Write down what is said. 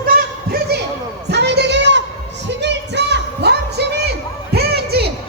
폐지, 사회대개혁 11차 범시민 대행진.